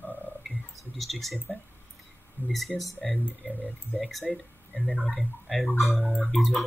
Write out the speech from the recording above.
Okay, so district shape file. In this case I'll add at back side, and then okay, I will visual.